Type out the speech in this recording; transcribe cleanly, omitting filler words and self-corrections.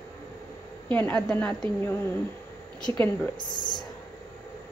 Yan, add na natin yung chicken breast.